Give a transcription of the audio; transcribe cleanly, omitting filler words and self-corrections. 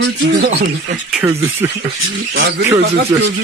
Ko'zicha. Ko'zicha.